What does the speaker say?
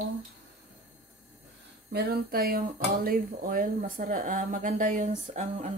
Meron tayong olive oil. Maganda yun ang ano.